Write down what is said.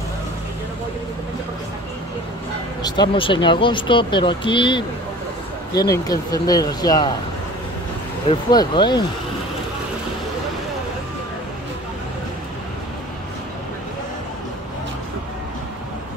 Estamos en agosto, pero aquí tienen que encender ya el fuego, ¿eh?